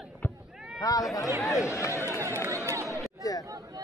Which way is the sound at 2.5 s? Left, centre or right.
Right.